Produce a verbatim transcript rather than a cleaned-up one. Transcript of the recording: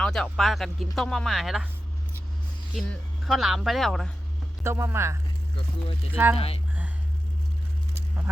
เอาเจ้าป้ากันกินต้มมาม่าให้ละ กินข้าวหลามไปแล้วนะ ต้มมาม่า ก็คือว่าจะได้ ข้าง ใจ